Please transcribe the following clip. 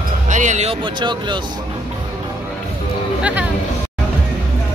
Alguien ligó pochoclos.